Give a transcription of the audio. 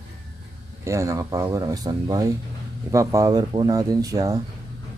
Ayan, naka-power, naka-standby. Ipa-power po natin siya.